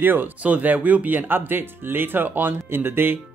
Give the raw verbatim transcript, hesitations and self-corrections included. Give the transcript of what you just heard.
So there will be an update later on in the day.